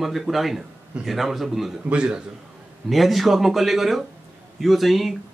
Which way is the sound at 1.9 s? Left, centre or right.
Right.